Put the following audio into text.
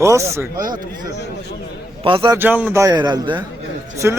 Olsun. Hayat güzel. Pazar canlı dayı herhalde. Sürlü.